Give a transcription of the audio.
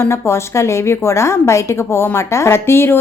ఉన్న పోషకాలు ఏవి కూడా బయటకు పోవమాట. ప్రతిరోజు.